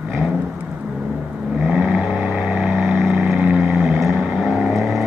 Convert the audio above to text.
(no speech)